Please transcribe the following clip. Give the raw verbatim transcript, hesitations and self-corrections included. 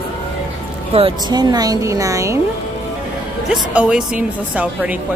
For ten ninety-nine. This always seems to sell pretty quick.